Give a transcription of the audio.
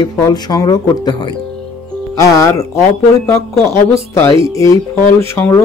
ফল সংগ্রহ করতে হয়। আর অপরিপক্ক অবস্থায় এই ফল সংগ্রহ।